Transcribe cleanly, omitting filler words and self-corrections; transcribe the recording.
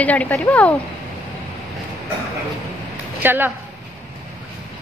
ଜାଣିପାରିବ। ଆଉ ଚାଲ।